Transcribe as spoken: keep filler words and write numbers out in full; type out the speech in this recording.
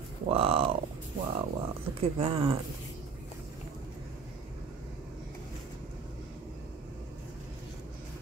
Wow, wow, wow. Look at that.